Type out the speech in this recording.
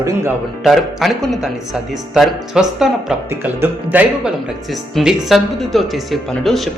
దృఢంగా ఉంటారు. అనుకున్న దాన్ని సాధిస్తారు. స్వస్థాన ప్రాప్తి కలదు. దైవ బలం రక్షిస్తుంది. సద్బుద్ధితో చేసే పనులు శుభ.